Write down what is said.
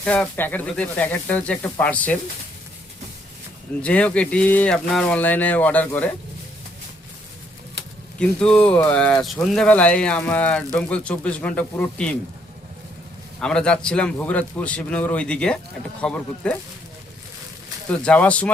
একটা প্যাকেট দিতে, প্যাকেটটা হচ্ছে একটা পার্সেল। যাই হোক, এটি আপনার অনলাইনে অর্ডার করে, কিন্তু সন্ধ্যাবেলায় আমার ডোমকল 24 ঘন্টা পুরো টিম আমরা যাচ্ছিলাম ভগীরথপুর শিবনগর ওইদিকে একটা খবর করতে। তো যাওয়ার সময়।